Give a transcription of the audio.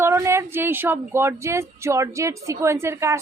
ধরনের যেই সব গর্জেস জর্জেট সিকোয়েন্সের কাজ।